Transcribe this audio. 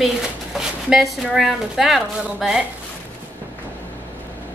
Be messing around with that a little bit.